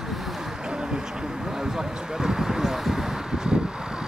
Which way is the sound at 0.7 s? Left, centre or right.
Centre.